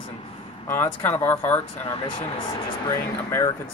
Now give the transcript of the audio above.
And that's kind of our heart and our mission, is to just bring American